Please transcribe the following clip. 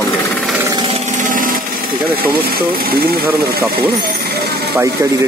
এখানে সমস্ত বিভিন্ন ধরনের কাপড় পাইকারি।